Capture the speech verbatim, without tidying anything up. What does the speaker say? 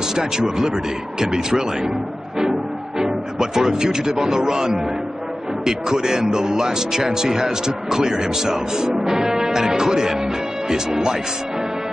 Statue of Liberty can be thrilling. But for a fugitive on the run, it could end the last chance he has to clear himself. And it could end his life.